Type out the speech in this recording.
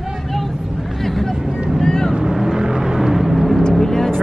Люди гуляют.